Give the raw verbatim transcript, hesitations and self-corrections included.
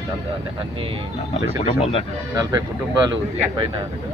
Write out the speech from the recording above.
అన్ని నలభై కుటుంబాలు దీనిపైన.